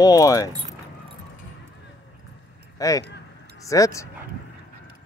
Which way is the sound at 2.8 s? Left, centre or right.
Centre.